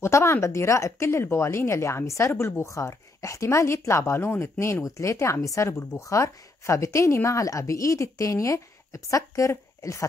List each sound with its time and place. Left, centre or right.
0.0 s speech: left